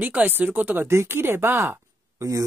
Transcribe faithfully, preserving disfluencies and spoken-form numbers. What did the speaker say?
理解することができれば、